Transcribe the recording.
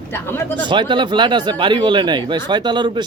তা আমার কথা ছয়তলা ফ্ল্যাট আছে, বাড়ি বলে নাই ভাই, ছয়তলার উপরে।